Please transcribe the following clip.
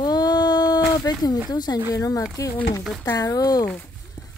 Ô, bé thì mình tu sẵn rồi nó mà cái ông nổ ta luôn.